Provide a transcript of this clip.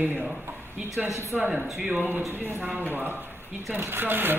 2014년 주요 업무 추진 상황과 2013년